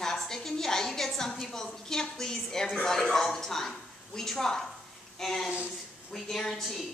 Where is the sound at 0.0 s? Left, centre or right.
Centre.